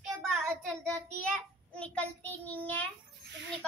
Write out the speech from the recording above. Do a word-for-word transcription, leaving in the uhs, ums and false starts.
के बाहर चल जाती है, निकलती नहीं है। निकल।